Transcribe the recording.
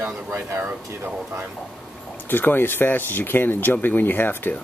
Down the right arrow key the whole time. Just going as fast as you can and jumping when you have to.